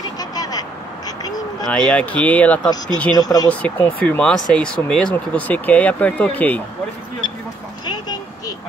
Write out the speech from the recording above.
Aí aqui ela tá pedindo pra você confirmar se é isso mesmo que você quer e aperta OK.